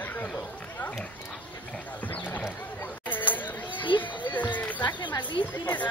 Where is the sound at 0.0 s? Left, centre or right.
Left.